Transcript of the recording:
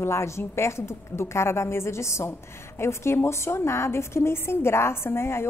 Do ladinho, perto do cara da mesa de som. Aí eu fiquei emocionada, eu fiquei meio sem graça, né? Aí